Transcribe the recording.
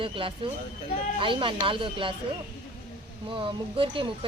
Class, Aiman 4వ class, ముగ్గురికి 30.